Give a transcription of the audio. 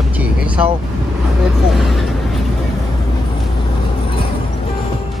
Chỉ cánh sau bên phụ.